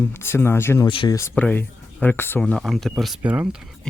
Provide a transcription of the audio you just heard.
Ціна жіночий спрей Rexona антиперспірант.